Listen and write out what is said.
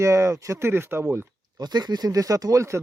400 вольт. Оцих 80 вольт це.